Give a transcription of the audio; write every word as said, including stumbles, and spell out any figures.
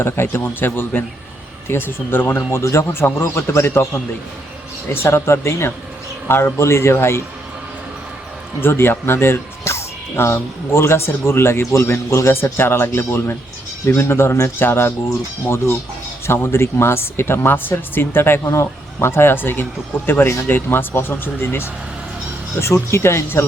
খাইতে মন চায় বলবেন, ঠিক আছে। সুন্দরবনের মধু যখন সংগ্রহ করতে পারি তখন দেই, এছাড়া তো আর দেই না। আর বলি যে ভাই যদি আপনাদের গোল গাছের গুড় লাগে বলবেন, গোল গাছের চারা লাগলে বলবেন, বিভিন্ন ধরনের চারা, গুড়, মধু, সামুদ্রিক মাছ। এটা মাছের চিন্তাটা এখনও মাথায় আছে কিন্তু করতে পারি না, যেহেতু মাছ পচনশীল জিনিস। তো শুটকিটা ইনশাল্লাহ।